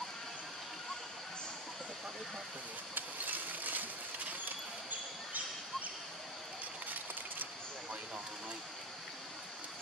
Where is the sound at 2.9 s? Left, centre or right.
Right.